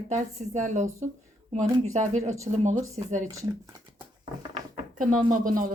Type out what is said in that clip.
Sizlerle olsun. Umarım güzel bir açılım olur sizler için. Kanalıma abone olun.